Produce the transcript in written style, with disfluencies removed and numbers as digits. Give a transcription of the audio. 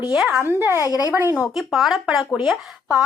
அந்த இறைவனை நோக்கி பாடப்படக்கூடிய.